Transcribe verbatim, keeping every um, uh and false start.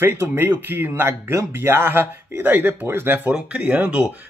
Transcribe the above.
Feito meio que na gambiarra, e daí depois, né, foram criando.